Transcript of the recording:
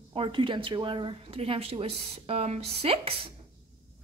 Or 2 times 3, whatever. 3 times 2 is 6.